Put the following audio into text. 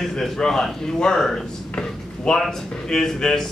Is this, Rohan? In words, what is this?